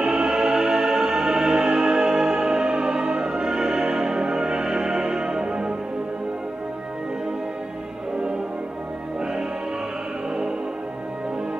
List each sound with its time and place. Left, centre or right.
0.0 s music: centre